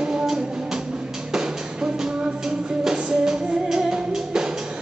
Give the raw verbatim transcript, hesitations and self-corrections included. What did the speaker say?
Water with my feet through the sand.